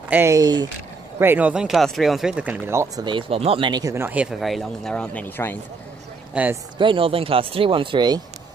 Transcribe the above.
A Great Northern Class 313. There's going to be lots of these. Well, not many, because we're not here for very long and there aren't many trains. Great Northern Class 313.